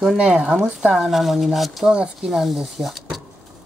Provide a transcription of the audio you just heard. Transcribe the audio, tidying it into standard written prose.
ね、ハムスターなのに納豆が好きなんですよ。